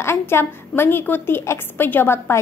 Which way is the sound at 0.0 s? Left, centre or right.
Left.